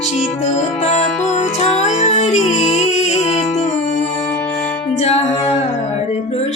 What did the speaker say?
শীত তাপ ছয় ঋতু যাহার।